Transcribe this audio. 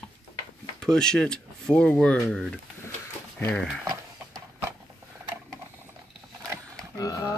Push it forward. Here.